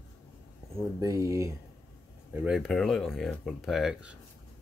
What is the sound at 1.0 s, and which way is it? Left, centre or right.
Speech, centre.